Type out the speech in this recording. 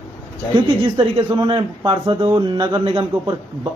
क्योंकि जिस तरीके से उन्होंने पार्षद और नगर निगम के ऊपर।